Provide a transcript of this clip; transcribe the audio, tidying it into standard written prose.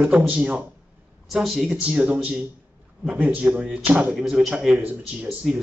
的东西哈，只要写一个 G 的东西，哪边有 G 的东西？Chart 里面是不是 chart area 是不是 G 的？C。